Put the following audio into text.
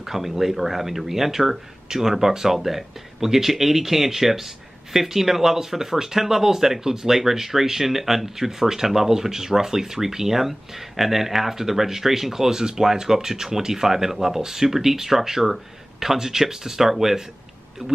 Coming late or having to re-enter, $200 all day. We'll get you 80K in chips, 15-minute levels for the first 10 levels. That includes late registration and through the first 10 levels, which is roughly 3 p.m. And then after the registration closes, blinds go up to 25-minute levels. Super deep structure, tons of chips to start with.